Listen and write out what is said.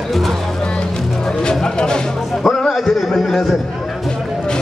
O nana jeli bɛ hinɛ sɛ.